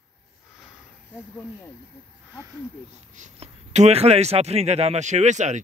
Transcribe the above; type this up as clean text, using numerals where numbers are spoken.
რაც გონია იყო. აფრინდება. თუ ეხლა ეს აფრინდა და ამას შევესწარით.